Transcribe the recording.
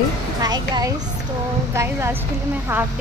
Hi guys, तो guys आज के लिए मैं हाफ।